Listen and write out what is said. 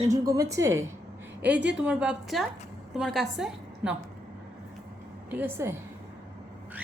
Tension কমেছে? এই যে তোমার বাচ্চা তোমার কাছে, নাও, ঠিক আছে।